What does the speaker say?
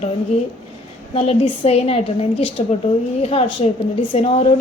എനിക്ക് നല്ല ഡിസൈനായിട്ടുണ്ട്, എനിക്ക് ഇഷ്ടപ്പെട്ടു ഈ ഹാർട്ട് ഷേപ്പിന്റെ ഡിസൈൻ. ഓരോ.